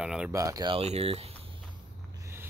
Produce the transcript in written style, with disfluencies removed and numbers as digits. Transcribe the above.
Another back alley here.